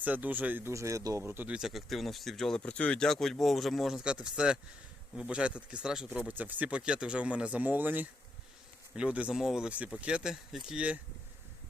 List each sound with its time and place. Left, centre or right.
0.0 s speech: centre
0.7 s speech: right
1.2 s speech: centre
1.5 s speech: centre
2.6 s speech: centre
9.3 s speech: centre
9.6 s speech: centre